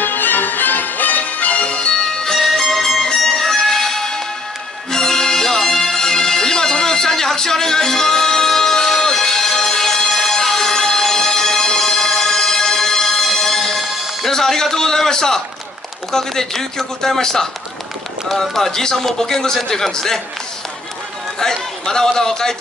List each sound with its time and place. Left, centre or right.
0.0 s music: left
2.0 s music: centre
14.3 s a sound: centre
16.1 s a man's voice: centre
21.4 s a man's voice: centre